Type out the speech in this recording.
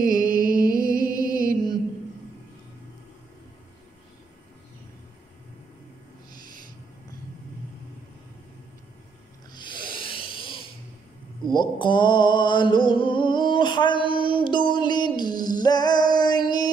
وقالوا الحمد لله.